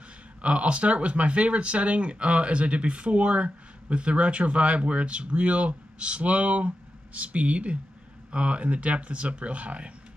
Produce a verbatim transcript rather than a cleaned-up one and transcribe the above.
Uh, I'll start with my favorite setting, uh, as I did before, with the Retrovibe, where it's real slow speed, uh, and the depth is up real high.